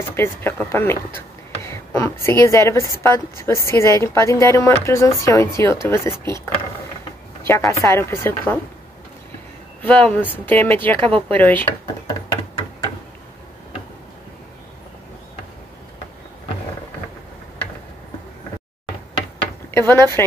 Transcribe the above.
Presas para o acampamento. Se quiserem, vocês podem, se vocês quiserem, podem dar uma para os anciões e outra vocês picam. Já caçaram para o seu clã? Vamos, o treinamento já acabou por hoje. Eu vou na frente.